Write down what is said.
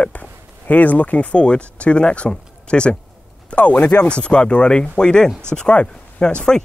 Here's looking forward to the next one. See you soon. Oh, and if you haven't subscribed already, what are you doing? Subscribe. You know, it's free.